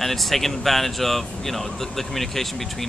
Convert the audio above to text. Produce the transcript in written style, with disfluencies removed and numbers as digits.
And it's taking advantage of, the communication between